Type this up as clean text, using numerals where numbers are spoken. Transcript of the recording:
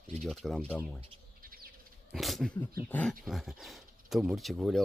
Идет к нам домой. То Мурчик гулял.